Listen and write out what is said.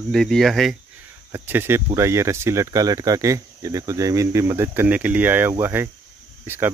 दे दिया है अच्छे से पूरा, ये रस्सी लटका लटका के। ये देखो जयमीन भी मदद करने के लिए आया हुआ है, इसका।